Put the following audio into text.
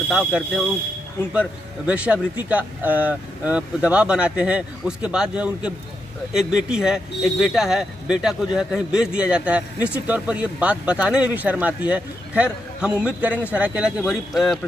बर्ताव करते हैं, उन पर वेश्यावृत्ति का दबाव बनाते हैं। उसके बाद जो है उनके एक बेटी है, एक बेटा है, बेटा को जो है कहीं बेच दिया जाता है। निश्चित तौर पर ये बात बताने में भी शर्म आती है। खैर, हम उम्मीद करेंगे सरायकेला के वरीय।